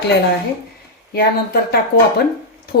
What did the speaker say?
टाकलेला आहे. यानंतर टाकू आपण.